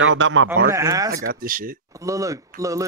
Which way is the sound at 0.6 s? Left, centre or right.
Centre.